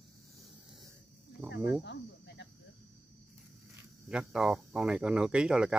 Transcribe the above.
Ngọ múa rất to, con này có nửa ký thôi là cao.